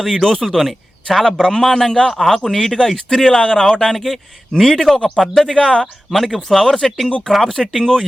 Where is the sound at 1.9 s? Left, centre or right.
Left.